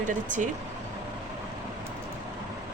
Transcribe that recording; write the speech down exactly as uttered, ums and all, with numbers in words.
দিচ্ছি।